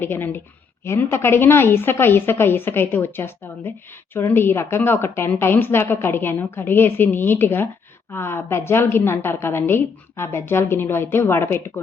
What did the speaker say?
కడిగానండి. ఎంత కడిగినా ఇసక ఇసక ఇసక అయితే వచ్చేస్తూ ఉంది. చూడండి, ఈ రకంగా ఒక 10 టైమ్స్ దాకా కడిగాను. కడిగేసి నీట్గా ఆ బెజ్జాల గిన్నె అంటారు కదండి, ఆ బెజ్జాల గిన్నెలో అయితే వడపెట్టుకోండి.